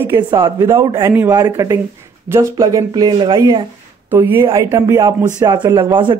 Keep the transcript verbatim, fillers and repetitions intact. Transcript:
के साथ without any wire cutting just plug and play लगाई है। तो ये आइटम भी आप मुझसे आकर लगवा सकते।